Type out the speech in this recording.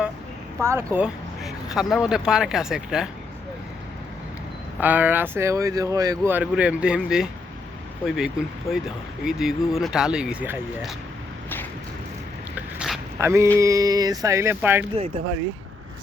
পার্কও, খান্দার মধ্যে পার্ক আছে একটা। আর আছে ওই দেখো এগু আর গুরু এমদি হেমদি ওই বেগুন, ওই দেখো এই দুইগু মানে টাল হয়ে গেছে খাইয়া। আমি চাইলে পার্ক দিয়ে যাইতে পারি।